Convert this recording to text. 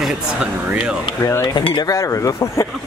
It's unreal. Really? Have you never had a rib before?